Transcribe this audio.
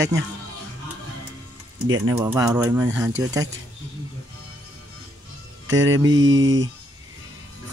Check nhá. Điện này bỏ vào rồi mà Hàn chưa check. TRB.